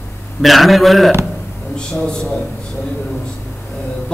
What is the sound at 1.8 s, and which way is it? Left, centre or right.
Speech, centre.